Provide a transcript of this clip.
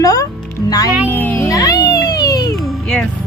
9। 9। Yes.